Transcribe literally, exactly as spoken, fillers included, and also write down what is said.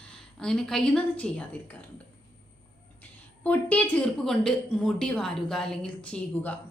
അങ്ങനെ കഴിയുന്നത് ചെയ്യാതിരിക്കാറുണ്ട്. പൊട്ടിയ ചീർപ്പ് കൊണ്ട് മുടി വാരുക അല്ലെങ്കിൽ ചീകുക.